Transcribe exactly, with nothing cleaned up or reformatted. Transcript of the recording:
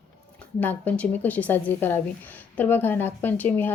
नागपंचमी कशी साजरी करावी? तर बघा, नागपंचमी हा.